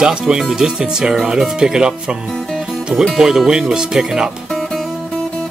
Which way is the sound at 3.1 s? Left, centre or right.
Centre.